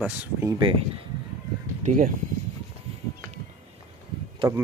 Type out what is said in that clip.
बस वहीं पे, ठीक है। तब।